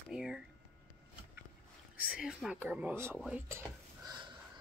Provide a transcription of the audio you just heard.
Mirror. See if my grandma's awake.